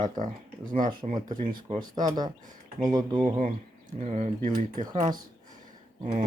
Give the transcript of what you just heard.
З нашого материнського стада молодого, білий Техас.